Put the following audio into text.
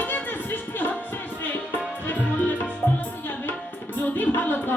যে সৃষ্টি হচ্ছে সে মরলে বিষ্ণুলোকে যাবে যদি ভালো।